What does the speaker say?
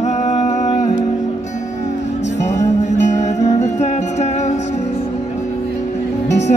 It's following the river if that's downstream.